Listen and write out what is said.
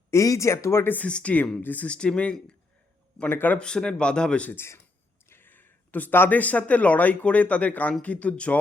এই যে এত বড় একটা সিস্টেম, যে সিস্টেমে মানে কারাপশনের বাধা এসেছে, তো তাদের সাথে লড়াই করে তাদের কাঙ্ক্ষিত জব।